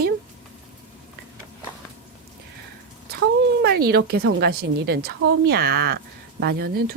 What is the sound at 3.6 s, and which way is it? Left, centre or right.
Speech, right.